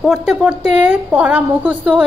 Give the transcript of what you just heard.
পড়তে পড়তে পড়া মুখস্থ।